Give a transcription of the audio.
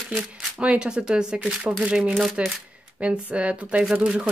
Moje czasy to jest jakieś powyżej minuty, więc tutaj za dużych.